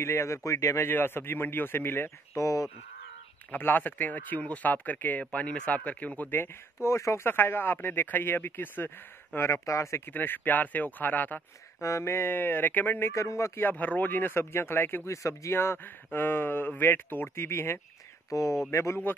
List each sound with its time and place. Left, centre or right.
0.0 s speech: left
0.8 s speech: left
2.3 s speech: left
3.5 s speech: left
6.4 s speech: left
7.2 s speech: left
10.0 s speech: left
11.8 s speech: left
13.1 s speech: left
13.6 s speech: left
18.3 s speech: left